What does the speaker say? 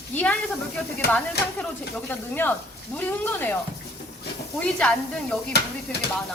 이 안에서 물기가 되게 많은 상태로 여기다 넣으면 물이 흥건해요. 보이지 않는 여기 물이 되게 많아.